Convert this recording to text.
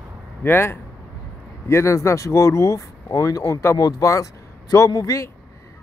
Nie? Jeden z naszych orłów, on tam od was. Co mówi?